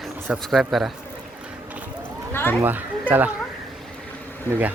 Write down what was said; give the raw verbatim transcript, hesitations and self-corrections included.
Subscribe करा. तर मग चला, निघूया.